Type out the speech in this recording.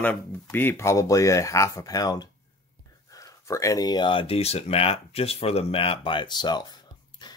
To be probably a half a pound for any decent mat, just for the mat by itself.